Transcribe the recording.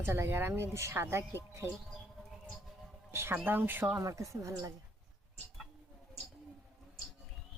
মজা লাগে। আর আমি একটু সাদা কেক খাই, সাদা অংশ আমার কাছে ভালো লাগে।